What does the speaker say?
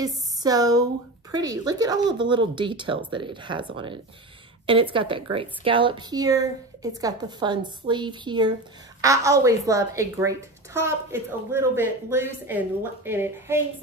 It's so pretty. Look at all of the little details that it has on it. And it's got that great scallop here. It's got the fun sleeve here. I always love a great top. It's a little bit loose and it hangs.